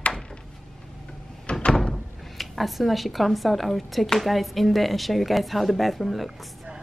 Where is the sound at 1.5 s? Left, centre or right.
Left.